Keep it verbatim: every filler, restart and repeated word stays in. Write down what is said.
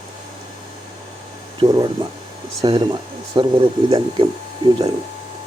ચોરવાડમાં શહેરમાં સર્વરોગ નિદાન કેમ્પ યોજાયો.